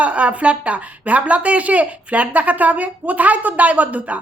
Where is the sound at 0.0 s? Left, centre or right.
Right.